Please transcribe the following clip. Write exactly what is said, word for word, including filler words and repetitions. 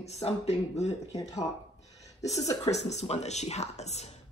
Something, I can't talk. This is a Christmas one that she has.